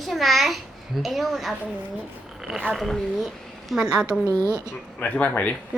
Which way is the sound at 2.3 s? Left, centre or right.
Centre.